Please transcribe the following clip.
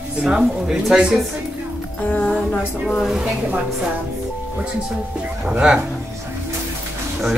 Sam or Any takers? No, it's not mine. I think it might be Sam. What's inside? Look at that.